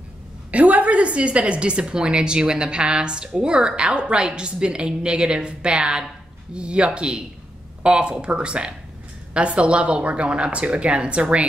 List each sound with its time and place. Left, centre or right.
0.5 s a woman's voice: right